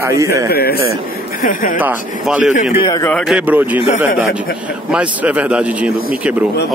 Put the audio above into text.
Aí é. Tá, valeu, Dindo. Agora. Quebrou, Dindo, é verdade. Mas é verdade, Dindo, me quebrou.